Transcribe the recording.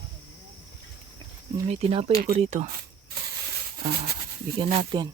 May tinapay ako rito. Bigyan natin.